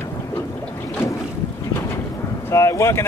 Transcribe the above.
So working